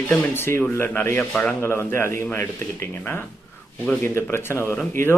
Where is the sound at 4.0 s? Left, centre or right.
Left.